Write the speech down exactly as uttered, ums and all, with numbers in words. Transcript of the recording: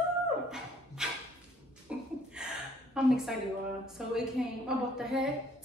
I'm excited, y'all. So it came, I bought the hat.